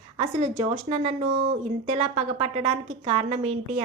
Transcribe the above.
అసలు జ్యోత్స్న నన్ను ఇంతలా పగపట్టడానికి కారణం ఏంటి?